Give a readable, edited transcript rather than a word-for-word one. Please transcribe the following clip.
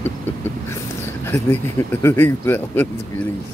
I think that one's getting.